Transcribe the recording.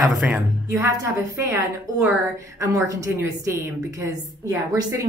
Have a fan. You have to have a fan or a more continuous steam because, yeah, we're sitting